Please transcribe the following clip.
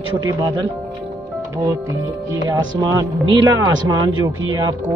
छोटे बादल, बहुत ही ये आसमान, नीला आसमान जो कि आपको।